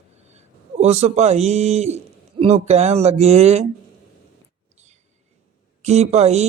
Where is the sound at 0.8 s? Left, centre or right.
Right.